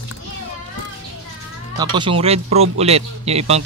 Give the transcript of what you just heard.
Tapos yung red probe ulit, yung ipang